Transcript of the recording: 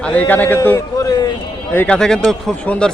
আর এখানে কিন্তু এই কাছে কিন্তু খুব সুন্দর।